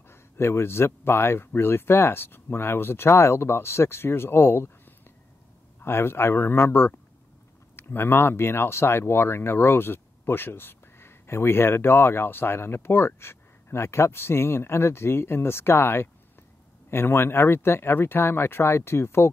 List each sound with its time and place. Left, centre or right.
0.1 s speech: left
5.8 s speech: left